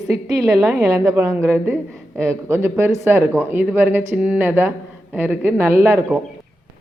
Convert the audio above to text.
சிட்டிலெல்லாம் இலந்த பழங்கிறது கொஞ்சம் பெருசாக இருக்கும். இது பாருங்கள், சின்னதாக இருக்குது, நல்லாயிருக்கும்.